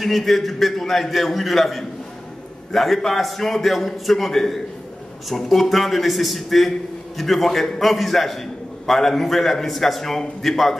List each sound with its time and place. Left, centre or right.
0.0 s a man's voice: centre